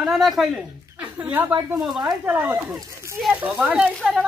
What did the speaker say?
खाना ना खैले, यहाँ बैठ के मोबाइल चलावत है। ये तो मोबाइल। ऐसा।